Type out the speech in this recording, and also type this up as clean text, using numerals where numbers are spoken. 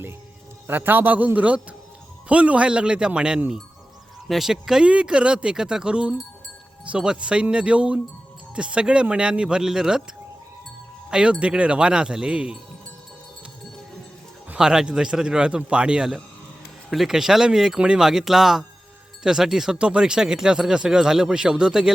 रथामागून रथ फुल व्हायला लागले त्या मण्यांनी. आणि असे कैक रथ एकत्र करून, सोबत सैन्य देऊन ते सगळे मण्यांनी भरलेले रथ अयोध्येकडे रवाना झाले. महाराज दशरथ डोळ्यातून पाणी आलं. म्हणजे कशाला मी एक मणी मागितला, त्यासाठी सत्व परीक्षा घेतल्यासारखं सगळं झालं, पण शब्द तर गेला.